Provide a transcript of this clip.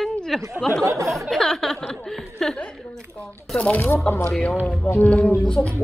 헨즈였어? 네? 이러니까 제가 막 울었단 말이에요. 막 너무 무섭고.